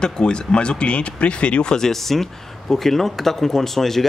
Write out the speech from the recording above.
Coisa, mas o cliente preferiu fazer assim porque ele não está com condições de